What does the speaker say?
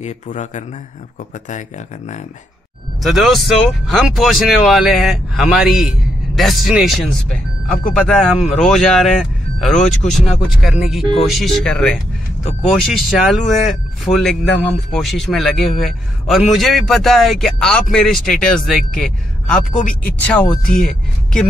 ये पूरा करना है, आपको पता है क्या करना है हमें। तो दोस्तों हम पहुंचने वाले हैं हमारी डेस्टिनेशंस पे। आपको पता है हम रोज आ रहे हैं, रोज कुछ ना कुछ करने की कोशिश कर रहे हैं, तो कोशिश चालू है फुल एकदम, हम कोशिश में लगे हुए हैं। और मुझे भी पता है कि आप मेरे स्टेटस देख के आपको भी इच्छा होती है कि।